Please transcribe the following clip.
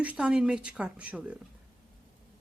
3 tane ilmek çıkartmış oluyorum.